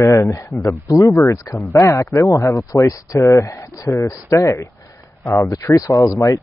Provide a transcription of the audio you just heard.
When the bluebirds come back, they won't have a place to stay. The tree swallows might